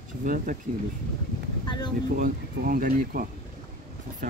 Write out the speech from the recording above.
Tu veux attaquer le feu. Alors, Mais pour en gagner quoi? Pour faire